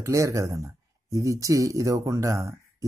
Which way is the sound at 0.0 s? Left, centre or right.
Right.